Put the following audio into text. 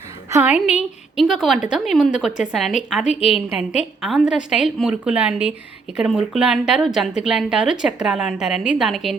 Hi అండి, ఇంకొక వంటతో మీ ముందుకు వచ్చేసానండి. అది ఏంటంటే ఆంధ్ర స్టైల్ మురుకులు అండి. ఇక్కడ మురుకులు అంటారు, జంతికలు అంటారు, చక్రాలు అంటారండి. దానికి.